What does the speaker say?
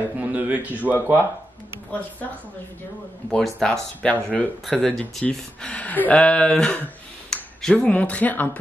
Avec mon neveu qui joue à quoi? Brawl Stars, un jeu vidéo. Là. Brawl Stars, super jeu, très addictif. Je vais vous montrer un peu.